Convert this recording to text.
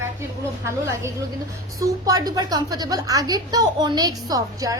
গুলো ভালো লাগে, এগুলো কিন্তু super duper comfortable. আগেরটাও অনেক সফট। যারা